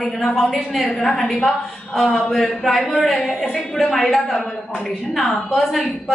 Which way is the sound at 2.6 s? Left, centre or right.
Centre.